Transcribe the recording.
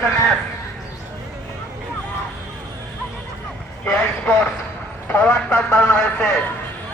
Match. AI sports forward pass বাড়ানো হয়েছে।